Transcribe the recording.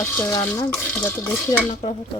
রান্না যত বেশি রান্না করা হয়।